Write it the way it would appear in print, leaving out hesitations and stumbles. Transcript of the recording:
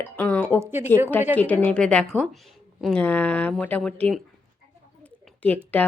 ও কেকটা কেটে নেবে দেখো। মোটামুটি কেকটা।